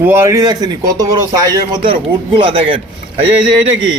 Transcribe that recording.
Quality দেখছেন কত বড় সাইজের মধ্যে, আর হুডগুলা দেখেন। এই যে এটা কি?